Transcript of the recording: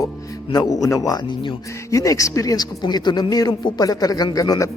Nauunawaan ninyo. Yun na experience ko pong ito na meron po pala talagang ganun at